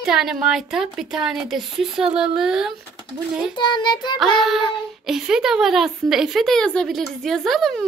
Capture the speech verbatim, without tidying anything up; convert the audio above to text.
Bir tane maytap, bir tane de süs alalım. Bu ne? Bir tane de Aa, Efe de var aslında. Efe de yazabiliriz. Yazalım mı?